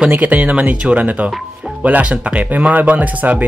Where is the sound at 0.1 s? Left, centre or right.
Right.